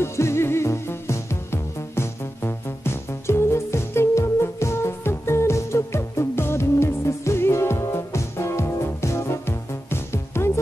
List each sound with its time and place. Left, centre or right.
0.0 s music: left